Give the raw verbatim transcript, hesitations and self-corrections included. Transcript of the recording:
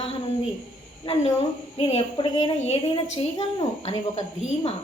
ఉంది, నన్ను నేను ఎప్పటికైనా ఏదైనా చేయగలను అనే ఒక ధీమా.